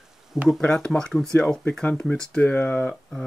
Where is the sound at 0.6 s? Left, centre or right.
Centre.